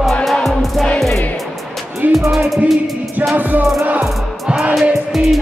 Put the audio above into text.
Laguntzaile, ibaitik itsasora, Palestina.